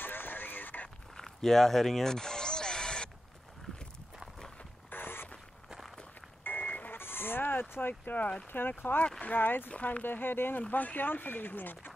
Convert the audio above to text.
Yeah, heading in. Yeah, it's like 10 o'clock, guys. It's time to head in and bunk down for the evening.